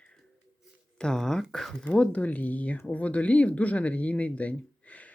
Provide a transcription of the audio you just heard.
Так, водолії. У водоліїв дуже енергійний день.